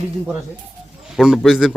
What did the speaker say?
20 দিন পর আসে। 15-20 দিন।